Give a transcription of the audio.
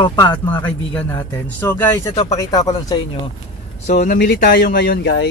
Tropa at mga kaibigan natin. So guys, ito pakita ko lang sa inyo. So namili tayo ngayon, guys.